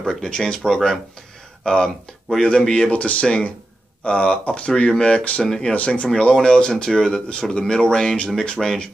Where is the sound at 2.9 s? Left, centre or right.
Left.